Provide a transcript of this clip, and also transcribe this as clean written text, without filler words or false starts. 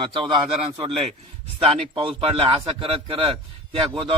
14,000 सोडलंय, स्थानिक पाऊस पडला, असं करत करत त्या गोदावरी.